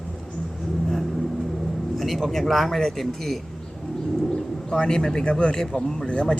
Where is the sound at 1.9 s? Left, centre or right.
Centre.